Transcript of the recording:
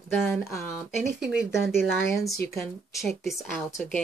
Anything with dandelions, you can check this out again.